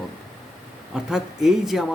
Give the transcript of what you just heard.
অর্থাৎ এই যে আমার।